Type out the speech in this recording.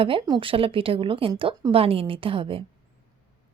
মুগশালা পিঠাগুলো কিন্তু বানিয়ে নিতে হবে।